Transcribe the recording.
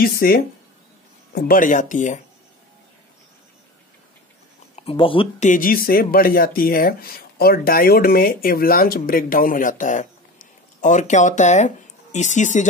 से बढ़ जाती है, बहुत तेजी से बढ़ जाती है और डायोड में एवलांच ब्रेकडाउन हो जाता है। और क्या होता है, इसी से।